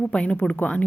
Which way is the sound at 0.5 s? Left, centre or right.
Left.